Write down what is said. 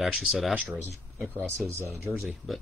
Actually said Astros across his jersey, but.